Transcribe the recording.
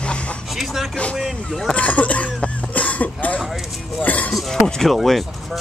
She's not going to win. You're not going to win. How are you Who's going to win?